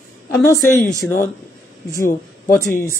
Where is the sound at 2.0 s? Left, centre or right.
Left.